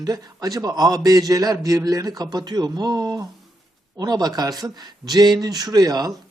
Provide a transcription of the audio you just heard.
Acaba A, B, C'ler birbirlerini kapatıyor mu? Ona bakarsın. C'nin şuraya al.